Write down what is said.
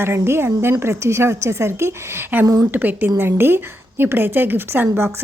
And then Pratyusha వచ్చేసరికి amount పెట్టిందండి. ఇప్పుడైతే గిఫ్ట్స్ అన్బాక్స్.